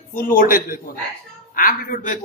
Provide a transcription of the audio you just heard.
Full voltage ಬೇಕು ಅಂದ್ರೆ, amplitude ಬೇಕು.